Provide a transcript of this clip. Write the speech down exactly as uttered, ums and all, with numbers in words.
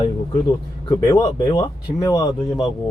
아이고, 그래도 그 매화 매화 김매화 누님하고.